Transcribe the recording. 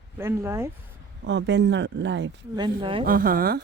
Van life. Van life. Van life. 어허.